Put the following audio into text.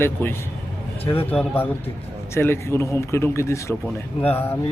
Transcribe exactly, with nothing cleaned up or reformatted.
কই? ছেলে তো আর বাগুন্তি। ছেলে কি কোনো হুমকি টুমকি দিছিল ফোনে? না, আমি।